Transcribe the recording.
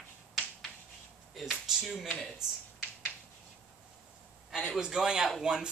is 2 minutes, and it was going at 1